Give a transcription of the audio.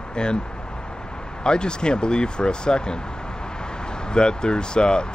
And I just can't believe for a second that there's